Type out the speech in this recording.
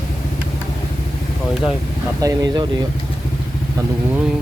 Oh, isa, patay na isa di. Tandung.